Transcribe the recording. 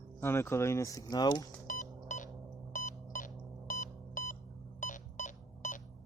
Mamy kolejny sygnał.